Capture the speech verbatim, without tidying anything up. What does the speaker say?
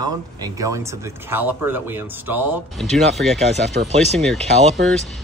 And going to the caliper that we installed. And do not forget, guys, after replacing their calipers,